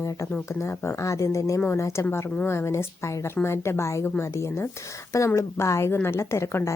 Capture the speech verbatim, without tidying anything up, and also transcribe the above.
കേട്ടോ നോക്കുന്നത്. അപ്പം ആദ്യം തന്നെ മോനാച്ചൻ പറഞ്ഞു അവന് സ്പൈഡർമാന്റെ ബാഗ് മതിയെന്ന്. അപ്പോൾ നമ്മൾ ബാഗ് നല്ല തിരക്കുണ്ടായിരുന്നു.